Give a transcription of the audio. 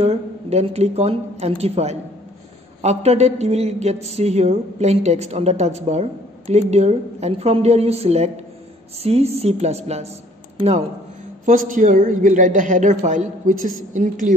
Then click on empty file. After that you will get see here plain text on the taskbar. Click there and from there you select C, C++. Now first here you will write the header file, which is include.